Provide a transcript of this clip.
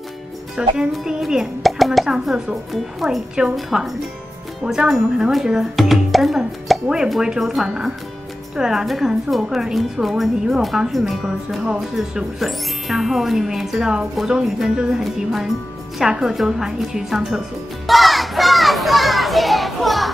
首先第一点，他们上厕所不会揪团。我知道你们可能会觉得，等等，我也不会揪团啊。对啦，这可能是我个人因素的问题，因为我刚去美国的时候是15岁，然后你们也知道，国中女生就是很喜欢下课揪团一起去上厕所。上厕所。